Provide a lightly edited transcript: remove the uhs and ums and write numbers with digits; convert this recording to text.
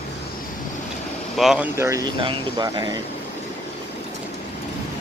Boundary ng Dubai.